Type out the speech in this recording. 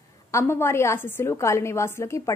అమ్మవారి ఆశీస్సులు కాలనీవాసులకి.